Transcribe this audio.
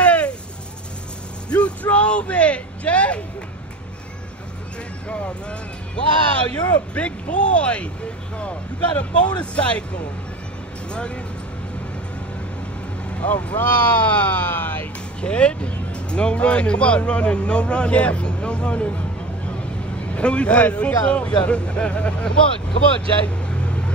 It! You drove it, Jay! That's the big car, man. Wow, you're a big boy. Big car. You got a motorcycle. You ready? All right, kid. No running, no running, no running, no running. We play football. We got it. Come on, come on, Jay.